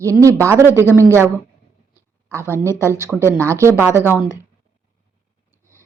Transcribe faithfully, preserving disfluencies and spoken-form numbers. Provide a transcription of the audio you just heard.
ఎన్ని బాధలు దిగమింగావు. అవన్నీ తలుచుకుంటే నాకే బాధగా ఉంది.